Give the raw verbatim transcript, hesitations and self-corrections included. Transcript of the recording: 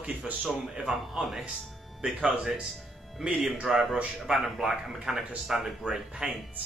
For some, if I'm honest, because it's medium dry brush, Abaddon Black and Mechanicus Standard Grey paint.